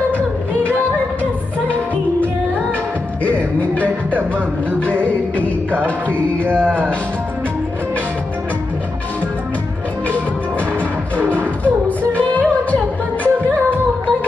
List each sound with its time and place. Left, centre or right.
3.3 s music: left
5.0 s music: left
5.9 s speech: left
11.1 s music: left